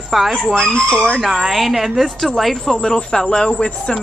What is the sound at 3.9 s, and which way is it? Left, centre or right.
Chicken, centre.